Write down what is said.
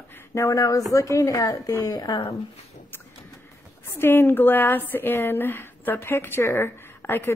Now, when I was looking at the stained glass in the picture, I could